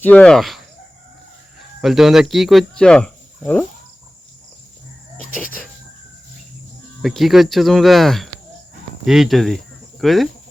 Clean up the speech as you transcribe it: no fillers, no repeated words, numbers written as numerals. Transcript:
বল, তোমরা কি করছো বলো? কি করছো তোমরা? এইটা দি কই রে।